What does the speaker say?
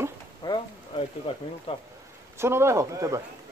Jo, a je to tak minuta. Co nového u tebe?